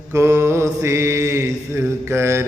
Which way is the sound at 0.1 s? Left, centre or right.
Right.